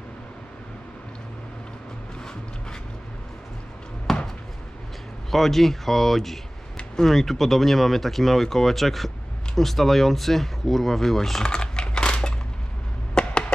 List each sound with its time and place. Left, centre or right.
4.1 s a sound: centre
5.3 s speech: centre
11.4 s typing: left
13.2 s chop: left